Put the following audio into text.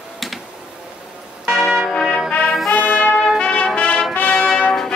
(no speech)